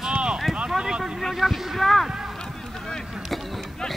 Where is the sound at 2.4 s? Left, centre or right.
Centre.